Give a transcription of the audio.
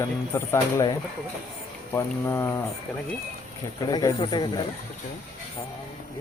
तर चांगलं आहे, पण खेकडे काही दिसत नाही.